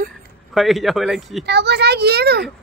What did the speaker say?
Baik jauh lagi. Tak puas lagi ya tu.